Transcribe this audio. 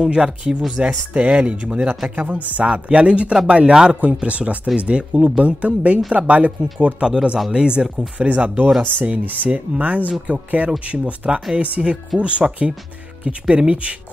De arquivos STL de maneira até que avançada. E além de trabalhar com impressoras 3D, o Luban também trabalha com cortadoras a laser, com fresadoras CNC, mas o que eu quero te mostrar é esse recurso aqui que te permite